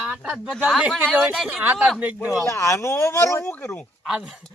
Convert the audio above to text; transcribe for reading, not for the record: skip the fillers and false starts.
આટા જ બધા મેકી દો, આટા જ મેકી દો. એટલે આનું હવે મારે શું કરવું? આ.